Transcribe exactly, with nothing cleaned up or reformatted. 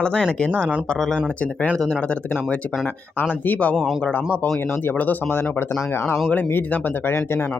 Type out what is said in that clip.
தான் எனக்கு என்ன ஆனாலும் பரவாயில்லன்னு நினச்சி இந்த கல்யாணத்தை வந்து நடத்துறதுக்கு நான் முயற்சி பண்ணேன். ஆனால் தீபாவும் அவங்களோட அம்மா அப்பாவும் என்னை வந்து எவ்வளோதோ சமாதானப்படுத்தினாங்க. ஆனால் அவங்களே மீறி தான் இப்போ இந்த கல்யாணத்தை நான்.